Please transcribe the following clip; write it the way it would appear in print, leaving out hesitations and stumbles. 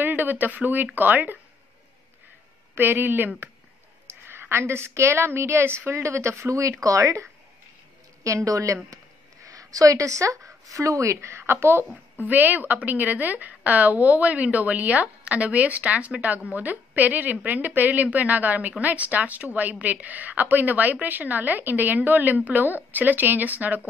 Filled with a fluid called perilymph, and the scala media is filled with a fluid called endolymph. So it is a fluid. அப்போ wave அப்படிங்கிறது oval window வழியாக அந்த waves transmit ஆகும்போது பெரிலிம்ப், ரெண்டு பெரிலிம்பும் என்ன ஆக ஆரம்பிக்கும்னா it starts to vibrate. அப்போ இந்த வைப்ரேஷனால இந்த எண்டோலிம்ப்லும் சில சேஞ்சஸ் நடக்கும்.